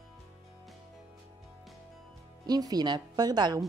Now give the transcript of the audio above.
Infine, per dare un